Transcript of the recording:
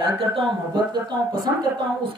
करता हूँ, मोहब्बत करता हूँ, पसंद करता हूँ।